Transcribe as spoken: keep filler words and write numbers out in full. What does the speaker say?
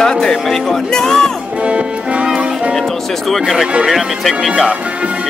Me dijo, ¡no! Entonces tuve que recurrir a mi técnica.